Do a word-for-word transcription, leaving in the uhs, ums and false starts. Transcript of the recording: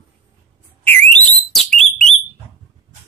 (no speech)